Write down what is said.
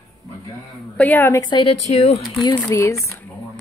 But yeah, I'm excited to use these.